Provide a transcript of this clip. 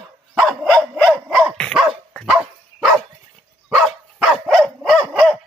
(no speech)